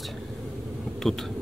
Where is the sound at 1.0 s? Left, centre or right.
Centre.